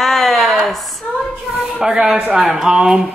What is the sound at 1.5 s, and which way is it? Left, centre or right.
Speech, centre.